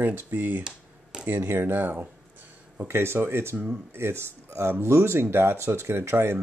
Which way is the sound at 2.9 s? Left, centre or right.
Right.